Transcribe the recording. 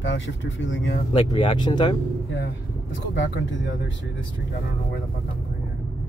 Paddle shifter feeling, yeah. Like reaction time? Yeah. Let's go back onto the other street. This street, I don't know where the fuck I'm going here.